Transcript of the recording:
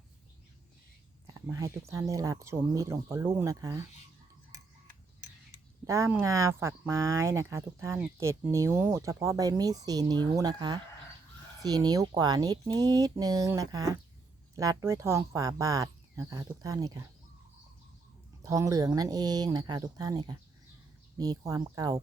มาให้ทุกท่านได้รับชมมีดหลวงพ่อลุ่งนะคะ ด้ามงาฝักไม้นะคะ ทุกท่าน7 นิ้ว เฉพาะใบมีด4 นิ้วนะคะ4 นิ้วกว่านิดนิดนึงนะคะ รัดด้วยทองฝาบาทนะคะ ทุกท่านนี่ค่ะ ทองเหลืองนั่นเองนะคะ ทุกท่านนี่ค่ะ มีความเก่า